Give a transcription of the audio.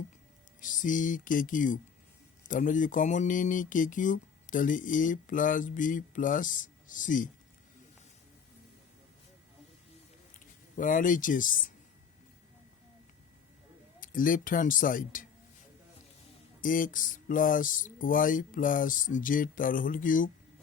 C K cube. তো আমরা যদি কমন নিয়ে নিই কে কিউব, তাহলে a plus b plus c। RHS, left hand side, x plus y plus z তার হোল কিউব।